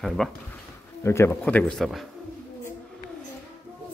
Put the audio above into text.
잘 봐. 이렇게 해봐. 코 대고 있어봐.